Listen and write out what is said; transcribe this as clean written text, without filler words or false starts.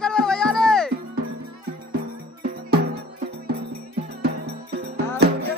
పోయాలి.